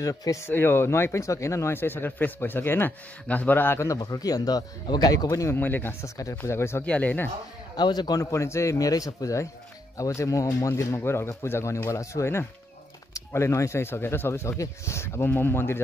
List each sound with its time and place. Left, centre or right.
0.0 s speech: left
0.5 s speech: left
3.8 s speech: left
5.5 s speech: left
6.0 s speech: left
6.4 s speech: left
6.9 s speech: centre
7.7 s a man's voice: left
8.3 s speech: left